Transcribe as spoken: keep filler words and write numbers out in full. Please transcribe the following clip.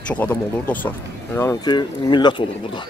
Çox adam olur dostlar. Yəni ki, millət olur burada.